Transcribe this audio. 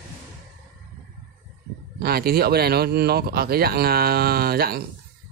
Tín hiệu bên này nó ở cái dạng.